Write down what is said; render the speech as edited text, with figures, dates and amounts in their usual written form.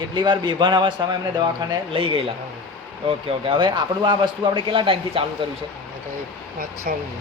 કેટલી વાર બેભાન અવસ્થામાં એમને દવાખાને લઈ ગયેલા. ઓકે, હવે આપણું આ વસ્તુ આપણે કેટલા ટાઈમથી ચાલુ કર્યું છે? 5 સાલ.